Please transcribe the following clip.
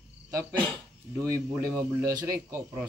Tapè 2015 rè engko'